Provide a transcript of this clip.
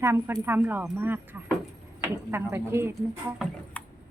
ทำคนทำหล่อมากค่ะ เด็กต่างประเทศนะคะ